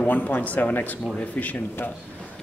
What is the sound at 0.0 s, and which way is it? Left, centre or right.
A man's voice, left.